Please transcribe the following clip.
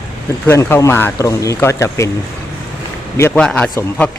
เพื่อนๆเข้ามาตรงนี้ก็จะเป็น เรียกว่าอาสมพ่อแ